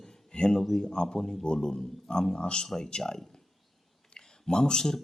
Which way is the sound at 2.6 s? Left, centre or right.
Centre.